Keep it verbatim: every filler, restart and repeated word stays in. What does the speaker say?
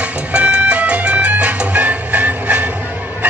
(no speech)